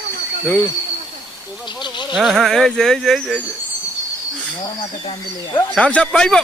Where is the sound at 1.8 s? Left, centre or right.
Left.